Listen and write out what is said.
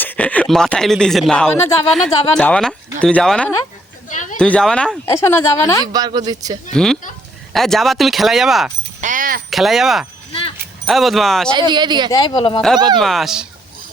মাথা হেলে দিয়েছে। না। যাবা না, যাবা না, যাবা না। যাবা না? তুমি যাবা না? তুমি যাবা না? এসো না, যাবা না? বার করে দিচ্ছে। হুম, এ যাবা তুমি? খেলায় যাবা? হ্যাঁ। খেলায় যাবা? এ বদমাস। এদিকে এদিকে। দেয় বলো। এ বদমাস।